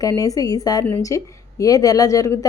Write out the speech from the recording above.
అనేసి ఈసారి నుంచి ఏది ఎలా జరిగితే.